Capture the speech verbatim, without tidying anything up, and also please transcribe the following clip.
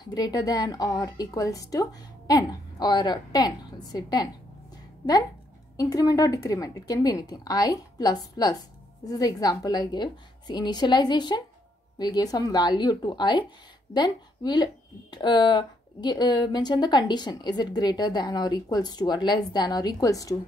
Greater than or equals to n or ten, let's say ten. Then increment or decrement, it can be anything. I plus plus. This is the example I gave. See, initialization, we'll give some value to I, then we'll uh, give, uh, mention the condition. Is it greater than or equals to or less than or equals to?